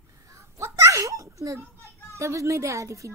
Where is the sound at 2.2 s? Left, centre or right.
Right.